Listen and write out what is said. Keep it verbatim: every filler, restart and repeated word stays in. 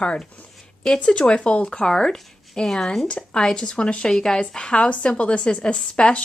Card. It's a Joyfold card, and I just want to show you guys how simple this is, especially.